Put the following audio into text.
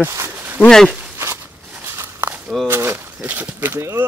उहाँ। हो, यस्तो चाहिँ।